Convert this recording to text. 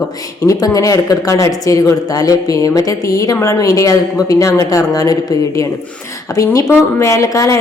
ഇനിയിപ്പോൾ ഇങ്ങനെ ഇടയ്ക്കിടയ്ക്കാണ്ട് അടിച്ചേരി കൊടുത്താൽ മറ്റേ തീരെ നമ്മളാണ് മെയിൻ ചെയ്യാതിരിക്കുമ്പോൾ പിന്നെ അങ്ങോട്ട് ഇറങ്ങാനൊരു പേടിയാണ്. അപ്പോൾ ഇനിയിപ്പോൾ വേനൽക്കാലം.